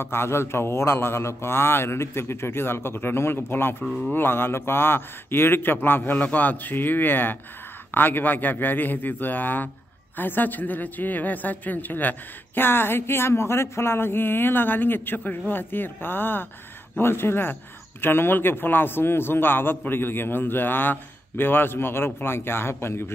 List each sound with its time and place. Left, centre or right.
0.0 s a woman's voice: left